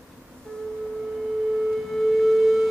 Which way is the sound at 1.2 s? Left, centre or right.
Centre.